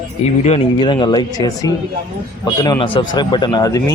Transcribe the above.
ఈ వీడియోని ఈ విధంగా లైక్ చేసి పక్కనే ఉన్న సబ్స్క్రైబ్ బటన్ అదిమి.